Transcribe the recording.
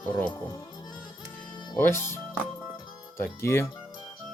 року. Ось такі.